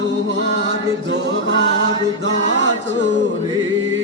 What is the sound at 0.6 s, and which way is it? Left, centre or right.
Chant, right.